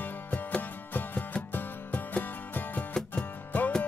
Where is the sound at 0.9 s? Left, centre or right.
Left.